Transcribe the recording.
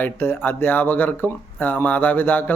ആയിട്ട് അധ്യാപകർക്കും മാതാപിതാക്കൾ.